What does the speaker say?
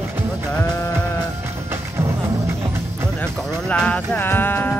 Lub ntawd 10 dollar xwb.